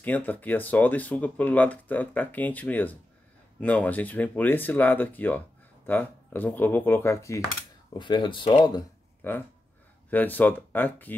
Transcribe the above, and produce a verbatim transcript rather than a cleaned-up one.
Esquenta aqui a solda e suga pelo lado que tá, tá quente mesmo. Não, a gente vem por esse lado aqui, ó, tá? Nós vamos, eu vou colocar aqui o ferro de solda, tá? Ferro de solda aqui.